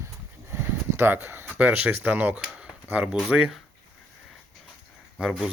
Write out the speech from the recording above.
Так, перший станок — гарбузи. Гарбузи.